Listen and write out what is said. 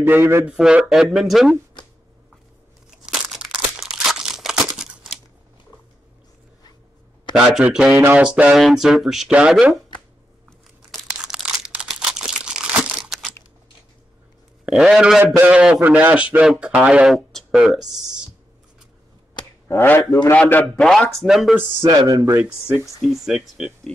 McDavid for Edmonton. Patrick Kane All-Star insert for Chicago. And red parallel for Nashville, Kyle Turris. All right, moving on to box number 7, break 6650.